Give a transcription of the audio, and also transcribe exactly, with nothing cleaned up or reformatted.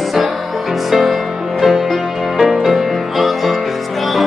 Sad song. All hope is gone.